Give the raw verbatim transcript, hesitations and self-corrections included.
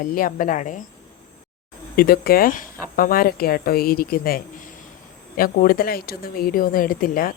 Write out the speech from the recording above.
വലിയ അമ്പലമാണ്. ഇതൊക്കെ അപ്പമാരൊക്കെയാട്ടോ ഇരിക്കുന്നത്. ഞാൻ കൂടുതലായിട്ടൊന്നും വീഡിയോ ഒന്നും എടുത്തില്ല.